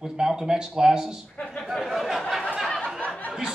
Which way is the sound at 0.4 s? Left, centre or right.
Centre.